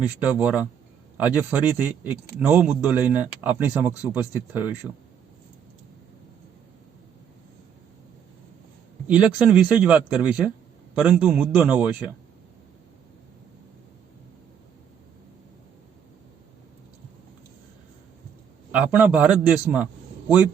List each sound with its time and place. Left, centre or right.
0.2 s a man's voice: centre
9.0 s a man's voice: centre
18.7 s a man's voice: centre